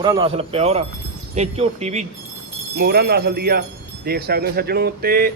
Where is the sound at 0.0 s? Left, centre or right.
Centre.